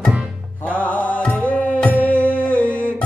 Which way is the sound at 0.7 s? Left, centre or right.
Left.